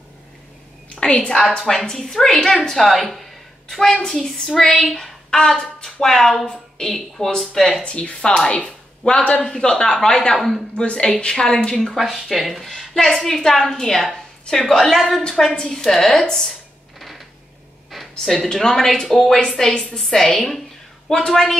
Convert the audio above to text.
I need to add 23, don't I? 23 add 12 equals 35. Well done if you got that right. That one was a challenging question. Let's move down here. So we've got 11 23rds. So the denominator always stays the same. What do I need